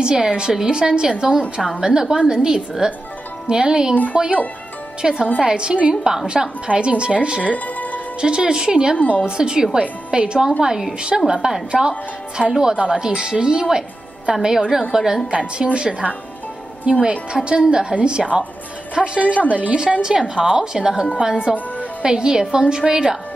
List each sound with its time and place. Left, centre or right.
0.0 s a woman's voice: centre
4.1 s speech: right
5.0 s speech: centre
7.5 s music: left
8.2 s speech: right
8.9 s speech: left
9.2 s speech: centre
10.6 s a woman's voice: centre
11.7 s speech: centre
12.4 s a woman's voice: centre
15.3 s a woman's voice: right
20.0 s a woman's voice: centre